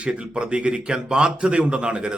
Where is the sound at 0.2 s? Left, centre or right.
Right.